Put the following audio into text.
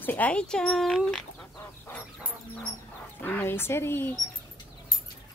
Si Ai Chang. Sa nursery.